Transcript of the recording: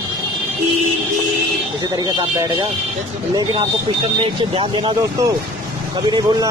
इसी तरीके से आप बैठ जाओ। लेकिन आपको पिस्टन में एक चीज ध्यान देना दोस्तों, कभी नहीं भूलना।